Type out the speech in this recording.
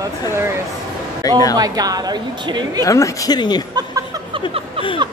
That's hilarious. Oh Right now. My God, are you kidding me? I'm not kidding you.